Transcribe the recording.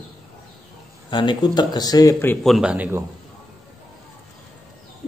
Nah, niku tegese pripun, Mbah, niku?